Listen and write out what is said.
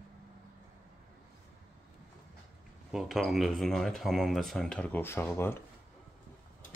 Bu otağın da özünə aid hamam və sanitar qovşağı var.